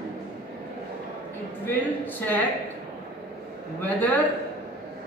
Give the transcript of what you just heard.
It will check whether